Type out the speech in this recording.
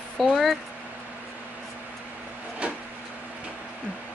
4.